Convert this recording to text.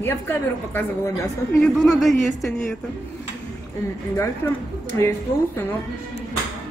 Я в камеру показывала мясо. Еду надо есть, а не это. Дальше есть соус, но.